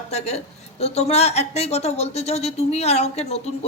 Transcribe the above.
থাকে। তো তোমরা একটাই কথা বলতে চাও যে তুমি আর আমাকে নতুন।